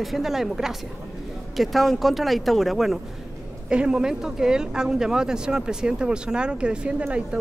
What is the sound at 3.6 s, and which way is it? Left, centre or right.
A woman's voice, centre.